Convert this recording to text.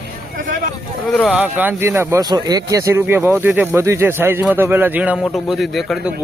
મિત્રો, આ કાંજીના 281 રૂપિયા ભાવ થયો છે. બધું છે સાઈઝમાં તો પેલા ઝીણા મોટું બધું દેખાડી દઉં.